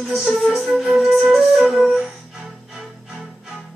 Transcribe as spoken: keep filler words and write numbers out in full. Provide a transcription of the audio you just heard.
She first never to the floor.